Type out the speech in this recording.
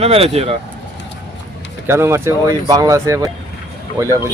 মেরেছে এরা? কেন মারছে? ওই বাংলাদেশে ওইলে।